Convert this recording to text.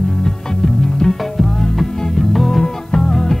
(no speech)